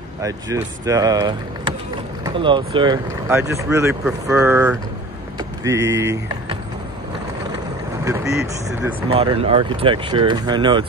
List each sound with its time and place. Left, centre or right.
0.8 s speech: centre
8.0 s speech: centre